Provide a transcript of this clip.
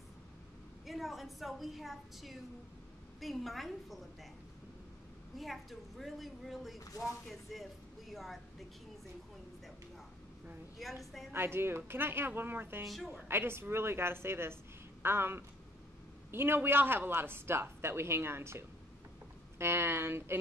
You know, and so we have to be mindful of that. We have to really, really walk as if we are the kings and queens that we are. Right. Do you understand that? I do. Can I add one more thing? Sure. I just really got to say this. You know, we all have a lot of stuff that we hang on to. And in